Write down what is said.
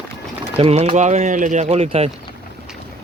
કેમ મંગો આવે ને એટલે જરાક ઓલું થાય.